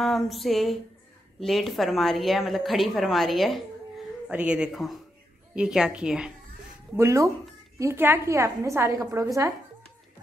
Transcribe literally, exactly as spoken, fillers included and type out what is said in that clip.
से लेट फरमा रही है, मतलब खड़ी फरमा रही है। और ये देखो ये क्या किया है बुल्लू, ये क्या किया आपने सारे कपड़ों के साथ?